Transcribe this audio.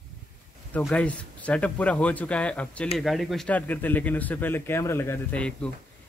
तो guys setup पूरा हो चुका है, अब चलिए गाड़ी को स्टार्ट करते हैं, लेकिन उससे पहले कैमरा लगा देते हैं एक दो।